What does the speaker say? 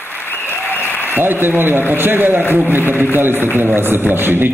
Ajte, molim vas, pa čega jedan krupni kapitalista treba da se plaši?